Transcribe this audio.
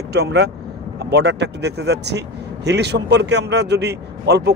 একটু আমরা বর্ডারটা একটু দেখতে যাচ্ছি। হিলি সম্পর্কে আমরা যদি অল্প